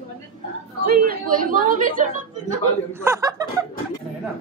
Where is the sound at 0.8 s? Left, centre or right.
Right.